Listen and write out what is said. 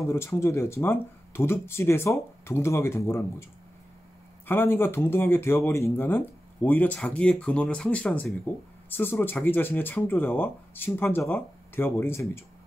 창조되었지만 도둑질해서 동등하게 된 거라는 거죠. 하나님과 동등하게 되어버린 인간은 오히려 자기의 근원을 상실한 셈이고 스스로 자기 자신의 창조자와 심판자가 되어버린 셈이죠.